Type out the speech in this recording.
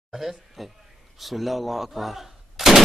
جاهز؟ إيه. بسم الله الله أكبر.